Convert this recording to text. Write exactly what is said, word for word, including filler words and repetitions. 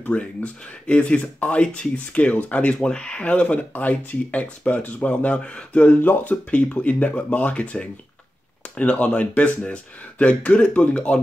Brings is his I T skills, and he's one hell of an I T expert as well. Now, there are lots of people in network marketing, in the online business. They're good at building online